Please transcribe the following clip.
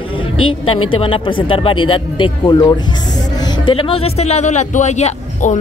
Y también te van a presentar variedad de colores. Tenemos de este lado la toalla.